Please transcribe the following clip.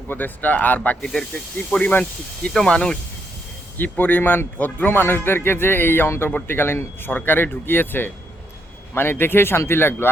উপদেষ্টা, আর বাকিদেরকে কি পরিমাণ শিক্ষিত মানুষ, কি পরিমাণ ভদ্র মানুষদেরকে যে এই অন্তর্বর্তীকালীন সরকারে ঢুকিয়েছে, মানে দেখেই শান্তি লাগলো।